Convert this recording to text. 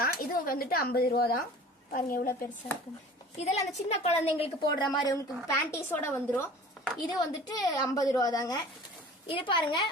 இது வந்துட்டு 50 ரூபா தான். பாருங்க எவ்வளவு பெருசா இருக்கும். இதெல்லாம் அந்த சின்ன குழந்தைங்களுக்கு போடுற மாதிரி உங்களுக்கு பேண்டிஸோட வந்துடும். இது வந்துட்டு 50 ரூபா தாங்க. இது பாருங்க.